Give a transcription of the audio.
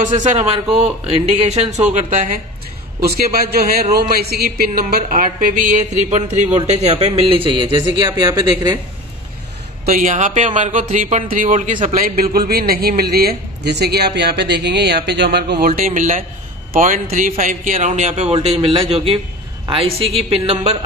Processor हमारे को indication show करता है। उसके बाद जो है रोम आईसी की पिन नंबर 8 पे भी ये 3.3 वोल्टेज यहाँ पे मिलनी चाहिए। जैसे कि आप यहाँ पे देख रहे हैं, तो यहाँ पे हमारे को 3.3 वोल्ट की सप्लाई बिल्कुल भी नहीं मिल रही है। जैसे कि आप यहाँ पे देखेंगे, यहाँ पे जो हमारे को वोल्टेज मिल रहा है 0.35 के अराउंड यहाँ पे वोल्टेज मिल रहा है, जो कि आईसी की पिन नंबर